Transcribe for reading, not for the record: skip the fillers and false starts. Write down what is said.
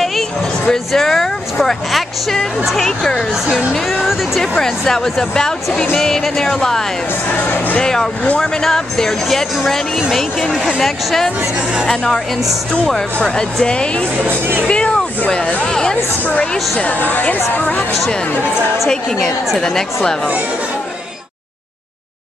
Reserved for action takers who knew the difference that was about to be made in their lives. They are warming up, they're getting ready, making connections, and are in store for a day filled with inspiration, inspiraction, taking it to the next level.